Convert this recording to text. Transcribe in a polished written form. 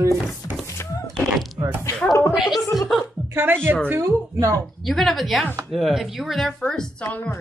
Can I get two? No. You can have it, yeah. Yeah. If you were there first, it's all yours.